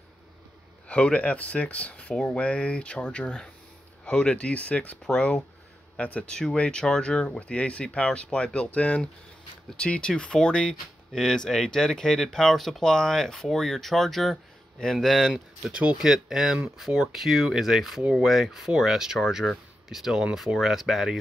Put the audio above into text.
Hota F6 4-way charger. Hota D6 Pro, that's a two-way charger with the AC power supply built in. The T240 is a dedicated power supply for your charger. And then the Toolkit M4Q is a four-way 4S charger. If you're still on the 4S baddies.